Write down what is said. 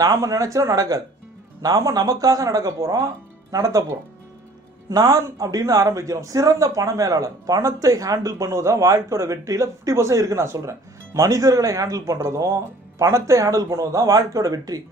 நாம நினைச்சா நடக்காது. நாம நமக்காக நடக்க போறோம், நடத்த போறோம். நான் அப்படின்னு ஆரம்பிக்கிறோம். சிறந்த பண மேலாளர், பணத்தை ஹேண்டில் பண்ணுவதுதான் வாழ்க்கையோட வெற்றியில 50% இருக்கு. நான் சொல்றேன், மனிதர்களை ஹேண்டில் பண்றதும் பணத்தை ஹேண்டில் பண்ணுவதுதான் வாழ்க்கையோட வெற்றி.